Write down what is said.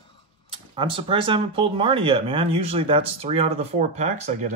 I'm surprised I haven't pulled Marnie yet, man. Usually that's 3 out of the 4 packs I get.